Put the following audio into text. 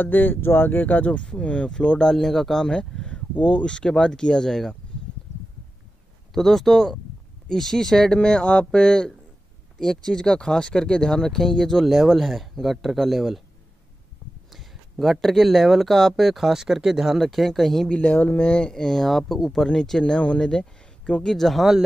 जो आगे का जो फ्लोर डालने का काम है वो उसके बाद किया जाएगा। तो दोस्तों इसी शेड में आप एक चीज़ का खास करके ध्यान रखें, ये जो लेवल है गाटर का लेवल, गाटर के लेवल का आप खास करके ध्यान रखें, कहीं भी लेवल में आप ऊपर नीचे न होने दें, क्योंकि जहां।